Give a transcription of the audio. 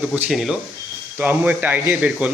গুছিয়ে নিল। তো আম্মু একটা আইডিয়া বের করলো।